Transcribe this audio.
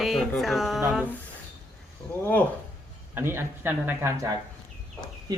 หนึ่งสอง โอ้ อันนี้อภินันทนาการจาก ที่